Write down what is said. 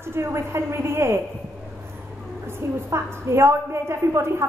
To do with Henry VIII, because he was fat. He made everybody have